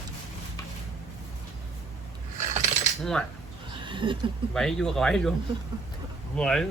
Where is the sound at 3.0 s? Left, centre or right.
Centre.